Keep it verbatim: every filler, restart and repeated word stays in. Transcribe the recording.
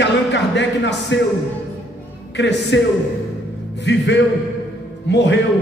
Allan Kardec nasceu, cresceu, viveu, morreu.